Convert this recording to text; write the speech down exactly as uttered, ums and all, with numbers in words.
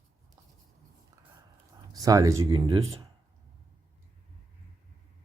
Sadece gündüz.